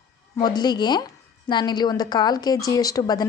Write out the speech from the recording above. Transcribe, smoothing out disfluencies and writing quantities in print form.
ಮೊದಲಿಗೆ ನಾನಿಲ್ಲಿ ಒಂದು 1/4 ಕೆಜಿಯಷ್ಟು ಬದನೆ.